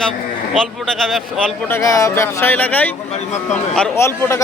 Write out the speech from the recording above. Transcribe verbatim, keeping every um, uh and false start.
অল্প টাকা ব্যবসা, অল্প টাকা ব্যবসায় লাগাই আর অল্প টাকা।